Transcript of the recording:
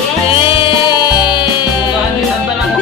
Yay!